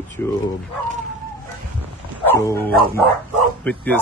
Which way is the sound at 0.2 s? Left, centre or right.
Centre.